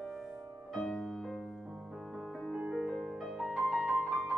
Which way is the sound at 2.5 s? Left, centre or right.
Centre.